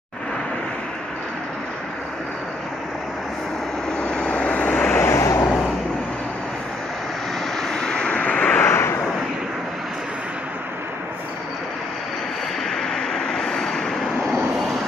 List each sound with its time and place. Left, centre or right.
3.9 s vehicle: centre
5.0 s vehicle: left
7.6 s vehicle: centre
8.5 s vehicle: left
12.6 s vehicle: centre